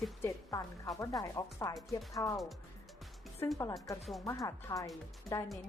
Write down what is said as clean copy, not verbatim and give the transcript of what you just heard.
17 ตันคาร์บอนไดออกไซด์เทียบเท่า ซึ่งปลัดกระทรวงมหาดไทยได้เน้น